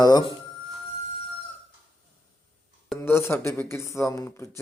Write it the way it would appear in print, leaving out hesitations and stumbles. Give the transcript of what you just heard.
ബന്ധ സർട്ടിഫിക്കറ്റ് സമർപ്പിച്ച്.